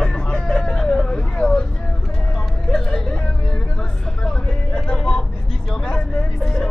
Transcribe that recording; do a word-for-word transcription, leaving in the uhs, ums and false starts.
Yeah, yeah, yeah, man. Yeah, man. Gonna support, man. Is this your best? Is this your